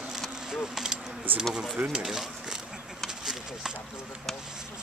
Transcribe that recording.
Da sind wir beim Filmen, gell?